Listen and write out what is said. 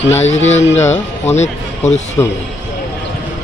নাইজেরিয়ানরা অনেক পরিশ্রমী।